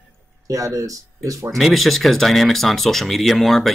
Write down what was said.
Yeah, it is. It is 4 times. Maybe it's just because Dynamic's on social media more, but